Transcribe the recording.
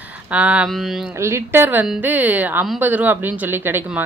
Litre வந்து 50 ரூபா அப்படின்னு சொல்லி கிடைக்குமா.